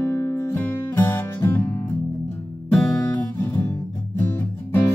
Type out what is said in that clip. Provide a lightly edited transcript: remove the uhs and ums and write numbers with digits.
(no speech)